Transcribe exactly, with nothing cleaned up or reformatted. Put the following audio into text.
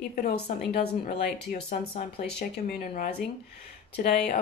If at all something doesn't relate to your sun sign, please check your moon and rising. Today I